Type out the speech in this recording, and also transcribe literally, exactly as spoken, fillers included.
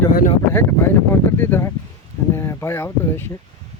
અને આપણે હે કે ભાઈને ફોન કરી દીધો હે અને ભાઈ આવતો હશે.